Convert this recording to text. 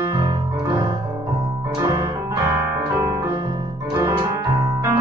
(no speech)